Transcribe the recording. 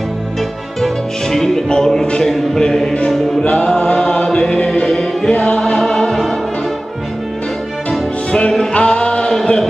Și în orice împrejurare grea, să-mi ardă.